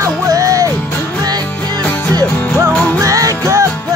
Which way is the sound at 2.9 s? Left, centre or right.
Right.